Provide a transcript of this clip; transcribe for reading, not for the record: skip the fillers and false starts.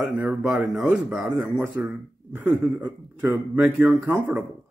And everybody knows about it, then what's there to make you uncomfortable?